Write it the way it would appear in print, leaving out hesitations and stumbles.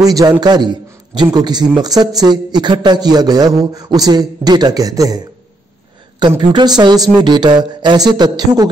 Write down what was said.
कोई जानकारी जिनको किसी मकसद से इकट्ठा किया गया हो, उसे डेटा कहते हैं। कंप्यूटर साइंस में डेटा ऐसे तथ्यों को।